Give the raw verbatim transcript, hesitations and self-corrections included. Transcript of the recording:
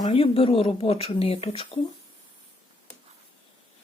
Беру робочу ниточку.